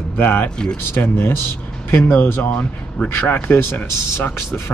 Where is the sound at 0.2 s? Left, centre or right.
Left.